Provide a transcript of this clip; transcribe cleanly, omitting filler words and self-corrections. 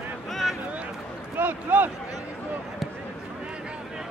Los, los!